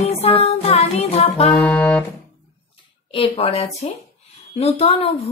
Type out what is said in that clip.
সা ধা নি ধা পা। এরপর আছে নূতন।